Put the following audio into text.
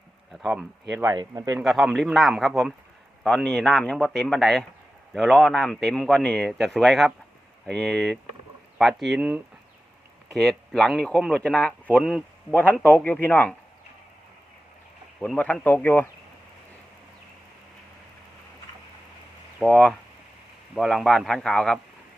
กระท่อมเฮ็ดไว้มันเป็นกระท่อมริมน้ำครับผม ตอนนี้น้ำยังบ่เต็มบันไดเดี๋ยวรอน้ำเต็มก่อนนี่จะสวยครับไอ้ ปลาจีน เขตหลังนิคมโรจนะฝนบ่ทันตกอยู่พี่น้อง ฝนบ่ทันตกอยู่ บ่อหลังบ้านพันขาวครับ